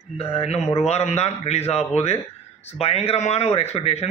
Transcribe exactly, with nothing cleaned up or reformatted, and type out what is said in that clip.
இந்த இன்னும் ஒரு வாரம் தான் ரிலீஸ் ஆக போகுது. ஸோ பயங்கரமான ஒரு எக்ஸ்பெக்டேஷன்.